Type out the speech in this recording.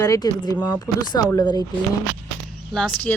Variety இருக்குது தெரியுமா? புதுசாக உள்ள variety. Last year.